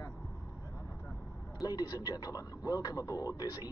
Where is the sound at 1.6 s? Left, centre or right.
Left.